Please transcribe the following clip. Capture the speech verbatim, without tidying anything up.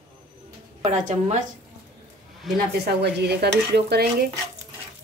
बड़ा चम्मच बिना पिसा हुआ जीरे का भी प्रयोग करेंगे।